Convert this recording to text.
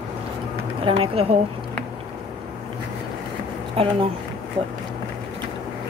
But I make the whole, I don't know, but.